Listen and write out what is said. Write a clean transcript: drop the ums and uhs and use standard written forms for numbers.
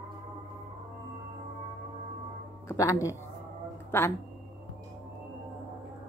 Keplakan, Dek. Keplakan.